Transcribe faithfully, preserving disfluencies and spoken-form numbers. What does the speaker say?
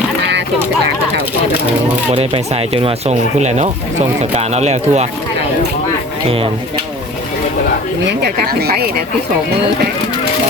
มาส่งสการเฒ่าก่อน โอ้บ่ได้ไปใส่จนว่าส่งพุ่นแหละเนาะส่งสการเอาแล้วทั่ว แม่น มีหยังเจ้าจับไปเนี่ยคือสองมือแท้